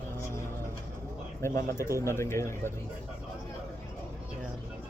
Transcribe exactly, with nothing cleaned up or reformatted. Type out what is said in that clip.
Uh, may mamatutunan rin kayo iba doon. Ayan.